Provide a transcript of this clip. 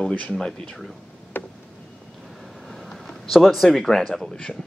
Evolution might be true. So let's say we grant evolution.